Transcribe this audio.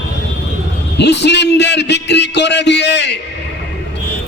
মুসলিমদের বিক্রি করে দিয়ে।